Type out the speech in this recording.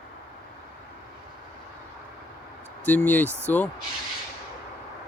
W tym miejscu.